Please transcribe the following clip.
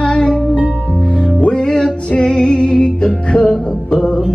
We'll take a cup of